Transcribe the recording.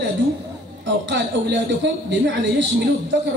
أو قال أولادكم بمعنى يشمل الذكر.